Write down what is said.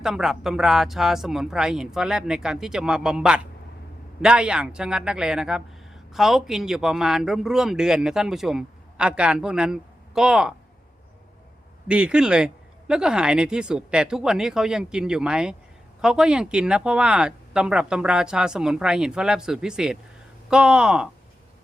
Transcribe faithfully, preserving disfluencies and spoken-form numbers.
ตำรับตำราชาสมุนไพรหินฟ้าแลบในการที่จะมาบำบัด ได้อย่างชะงัดนักแลนะครับ เขากินอยู่ประมาณร่วมๆเดือนนะท่านผู้ชม อาการพวกนั้นก็ ดีขึ้นเลย แล้วก็หายในที่สุด แต่ทุกวันนี้เขายังกินอยู่ไหม เขาก็ยังกินนะ เพราะว่าตำรับตำราชาสมุนไพรหินฟ้าแลบสูตรพิเศษ ก็